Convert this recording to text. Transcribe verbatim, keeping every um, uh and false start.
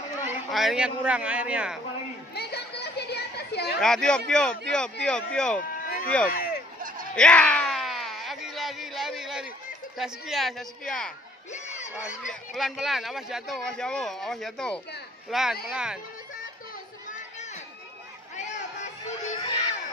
Airnya kurang, airnya. Megang gelasnya di atas ya. Ya, tiup, tiup, tiup, tiup, tiup, tiup. Ya, lagi, lagi, lari, lari. Saskia, Saskia. Saskia, pelan-pelan, awas jatuh, awas jatuh, awas jatuh. Pelan, pelan. Satu, semangat. Ayo, pasti bisa.